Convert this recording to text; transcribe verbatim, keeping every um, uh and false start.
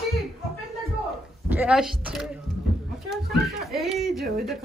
কে আসছে? এই যে ওই দেখো।